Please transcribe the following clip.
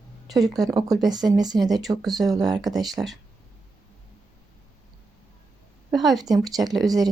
Çocukların okul beslenmesine de çok güzel oluyor arkadaşlar. Ve hafiften bıçakla üzerine.